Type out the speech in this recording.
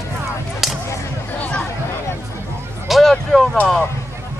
Moja ci ona!